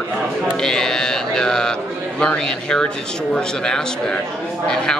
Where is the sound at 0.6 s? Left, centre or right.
Centre.